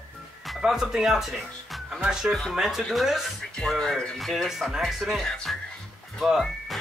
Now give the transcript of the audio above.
I found something out today. I'm not sure if you meant to do this or you did this on accident, but.